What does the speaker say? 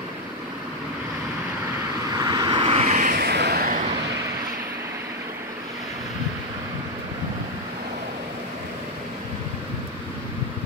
(no speech)